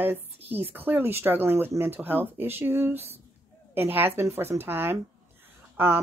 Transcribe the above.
He's clearly struggling with mental health issues and has been for some time.